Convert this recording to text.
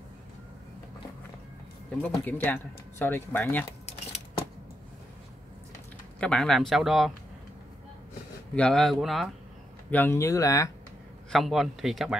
Trong lúc mình kiểm tra thôi, sorry các bạn nha. Các bạn làm sao đo GE của nó gần như là 0V thì các bạn.